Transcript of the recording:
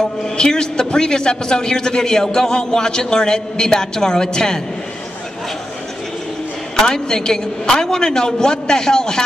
Here's the previous episode, here's the video. Go home, watch it, learn it, be back tomorrow at 10. I'm thinking, I want to know what the hell happened.